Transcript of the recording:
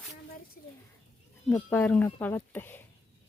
இங்கே பாருங்க பழத்தை.